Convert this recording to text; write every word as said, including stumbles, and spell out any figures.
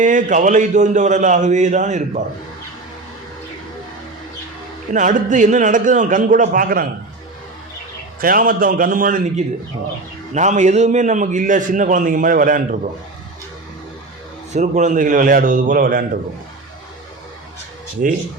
கவலை தோய்ந்தவர்களாகவே தான் இருப்பார்கள். ஏன்னா அடுத்து என்ன நடக்குது அவன் கண் கூட பார்க்குறாங்க. கியாமத்து அவன் கண்ணு முன்னாடி நிற்கிது. நாம் எதுவுமே நமக்கு இல்லை, சின்ன குழந்தைங்க மாதிரி விளையாண்டுருக்கோம், சிறு குழந்தைகள் விளையாடுவது போல் விளையாண்டுருக்கோம். சரி.